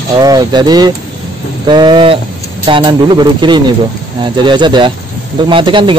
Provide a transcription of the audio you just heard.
Oh, jadi ke kanan dulu baru kiri ini bro. Nah, jadi aja ya. Untuk matikan tinggal.